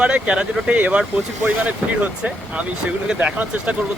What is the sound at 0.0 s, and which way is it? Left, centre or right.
Speech, centre.